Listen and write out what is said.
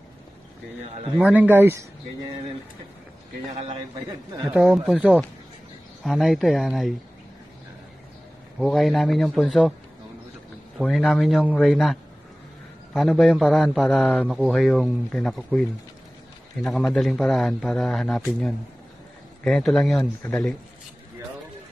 Good morning, guys. Ganyan kalaki ba yan? Ito ang punso. Anay ito eh, anay. Hukay namin yung punso. Kunin namin yung reyna. Paano ba yung paraan para makuha yung pinaka-queen? Pinakamadaling paraan para hanapin yun. Ganito lang yun, kadali.